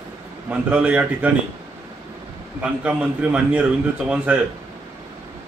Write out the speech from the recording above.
मंत्रालय या ठिकाणी बांधकाम मंत्री माननीय रवींद्र चव्हाण साहेब.